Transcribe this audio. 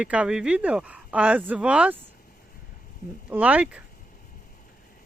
Цікаве відео, а з вас лайк.